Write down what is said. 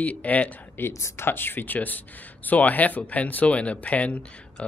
At its touch features. So I have a pencil and a pen.